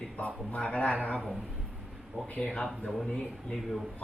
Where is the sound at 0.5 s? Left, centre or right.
Left.